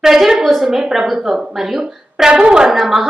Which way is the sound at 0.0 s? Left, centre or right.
Centre.